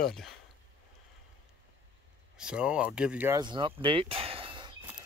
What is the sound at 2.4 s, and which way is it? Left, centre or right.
Speech, centre.